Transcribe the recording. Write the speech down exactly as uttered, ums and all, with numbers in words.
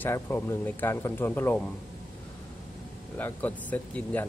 ใช้ probe หนึ่งในการ control พัดลม แล้วกดเซตยืนยัน